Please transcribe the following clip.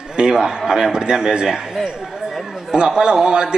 நீ வா, அவன் அப்படித்தான் பேசுவேன். உங்க அப்பாலாம் உன் வளர்த்தி.